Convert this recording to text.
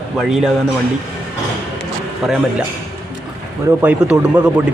വഴിയിലാകുന്ന വണ്ടി പറയാൻ പറ്റില്ല. ഓരോ പൈപ്പ് തൊടുമ്പൊക്കെ പൊട്ടി.